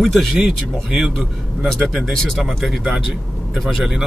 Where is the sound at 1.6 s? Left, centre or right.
Centre.